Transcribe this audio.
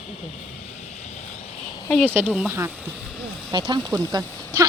ถ้าอยู่สะดุ้งบ่หัก ไปทางพุ่นก่อนถ้า